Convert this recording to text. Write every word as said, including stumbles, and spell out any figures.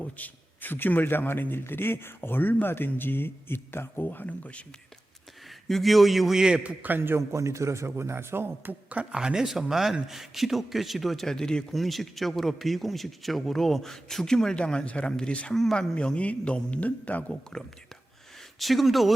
죽임을 당하는 일들이 얼마든지 있다고 하는 것입니다. 육이오 이후에 북한 정권이 들어서고 나서 북한 안에서만 기독교 지도자들이 공식적으로 비공식적으로 죽임을 당한 사람들이 삼만 명이 넘는다고 그럽니다. 지금도.